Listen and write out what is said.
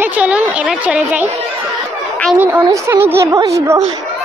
চলুন এবার চলে যাই, I mean অনুষ্ঠানে গিয়ে বসবো।